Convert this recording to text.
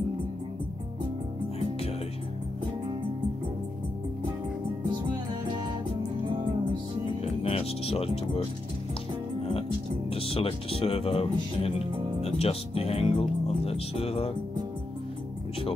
Okay. Okay, now it's decided to work. Just select a servo and adjust the angle of that servo, which helps.